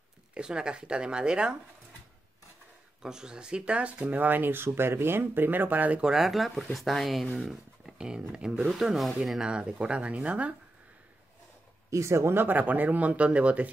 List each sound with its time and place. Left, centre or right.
0.3 s speech: centre
3.0 s speech: centre; by 5.9 s right
5.9 s speech: centre
8.0 s speech: centre
8.6 s speech: centre
9.4 s speech: right
11.9 s speech: right
12.4 s speech: right